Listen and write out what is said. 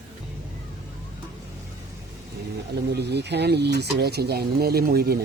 အဲ့လိုမျိုးလေးရေခမ်းပြီဆိုတဲ့အချိန်ကျရင်နည်းနည်းလေးမွှေးပေးမယ်။